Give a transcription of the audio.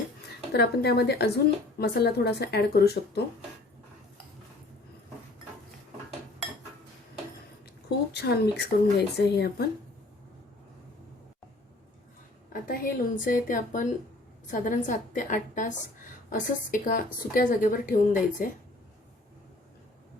तर आपण त्यामध्ये अजून मसाला थोडासा ॲड करू शकतो. खूप छान मिक्स करून घ्यायचं हे आपण. आता हे लोणचं आहे ते आपण साधारण 7 ते 8 तास असंच एका सुक्या जागेवर ठेवून द्यायचं आहे.